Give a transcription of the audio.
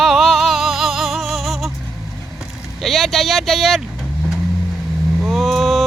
ใจเย็น ใจเย็น ใจเย็น โอ้